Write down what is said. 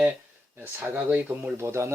사각의 건물보다는.